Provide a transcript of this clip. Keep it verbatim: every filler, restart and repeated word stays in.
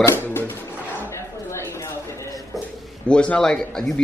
What I do is, I'll definitely let you know if it is. Well, it's not like you be.